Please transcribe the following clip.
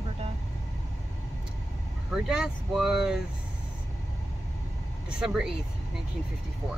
Her death? Her death was December 8th, 1954.